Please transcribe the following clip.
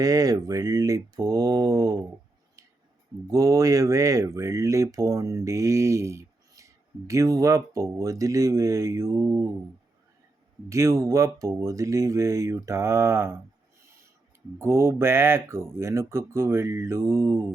వెళ్ళిపో. Go away, వెళ్ళిపోండి. Give up, వదిలివేయు. Give up, వదిలివేయుట. Go back, వెనుకకు వెళ్ళు.